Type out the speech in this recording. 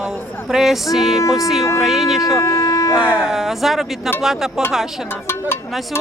В пресі по всій Україні, що заробітна плата погашена. На сьогодні.